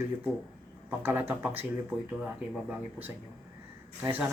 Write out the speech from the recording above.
Po. Pangkalatang pangsilyo po ito na aking ibabahagi po sa inyo. Kaya sana.